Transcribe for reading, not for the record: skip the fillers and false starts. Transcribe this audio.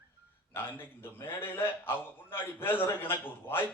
நான் இன்னைக்கு இந்த மேடையில் அவங்க முன்னாடி பேசுறதுக்கு எனக்கு ஒரு வாய்ப்பு.